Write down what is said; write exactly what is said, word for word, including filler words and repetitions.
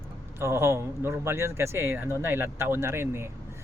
Oo, normal yun kasi ano na, ilang taon na rin eh.